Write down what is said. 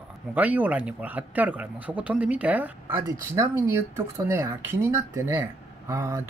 もう概要欄にこれ貼ってあるから、もうそこ飛んでみて。あ、で、ちなみに言っとくとね、気になってね、